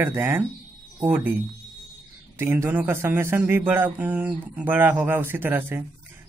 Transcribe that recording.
Than OD, तो इन दोनों का समेशन भी बड़ा बड़ा होगा उसी तरह से।